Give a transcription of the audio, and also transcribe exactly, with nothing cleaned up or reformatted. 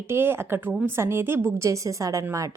అక్కడ రూమ్స్ అనేది బుక్ చేసేసాడనమాట.